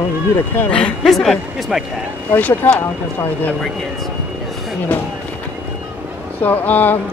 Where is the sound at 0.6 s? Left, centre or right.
Centre.